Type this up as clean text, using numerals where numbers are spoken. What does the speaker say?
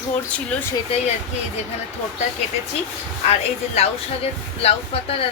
থোর ছিল সেটাই আর কি, এই যেখানে থোরটা কেটেছি। আর এই যে লাউ শাকের লাউ পাতার।